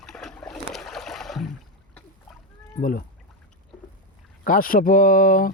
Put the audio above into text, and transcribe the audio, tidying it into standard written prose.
বলো। কাশ্যপ।